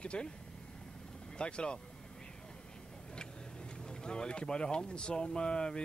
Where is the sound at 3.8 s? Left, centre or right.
Centre.